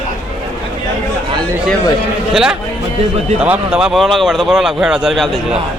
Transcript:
કેટલા? તમારે ભરવા લાગો, તો ભરવા લાગો. હેડ, 1000 રૂપિયા દેજો.